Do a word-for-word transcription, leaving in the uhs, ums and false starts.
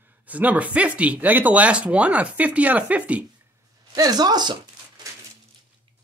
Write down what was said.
This is number fifty. Did I get the last one? I have fifty out of fifty. That is awesome.